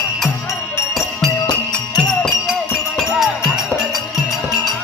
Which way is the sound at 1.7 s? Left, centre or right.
Centre.